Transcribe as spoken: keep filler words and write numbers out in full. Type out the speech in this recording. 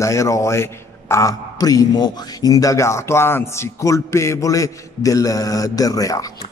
Da eroe a primo indagato, anzi colpevole del, del reato.